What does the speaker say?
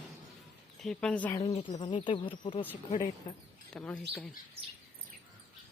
हे पण झाडून घेतलं, पण इथं भरपूर असे खडे आहेत ना, त्यामुळे हे काय.